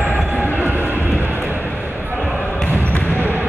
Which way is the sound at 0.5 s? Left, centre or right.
Right.